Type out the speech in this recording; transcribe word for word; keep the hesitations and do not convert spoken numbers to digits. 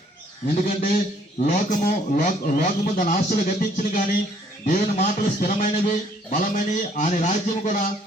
ఎందుకంటే లోకము లోక- లోకము దాని ఆస్తులు గతించిన కానీ దేవుని మాటలు స్థిరమైనవి, బలమైనవి. ఆయన రాజ్యము కూడా.